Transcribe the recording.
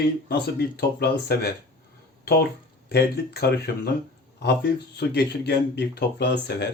Nasıl bir toprağı sever? Torf, perlit karışımlı, hafif su geçirgen bir toprağı sever.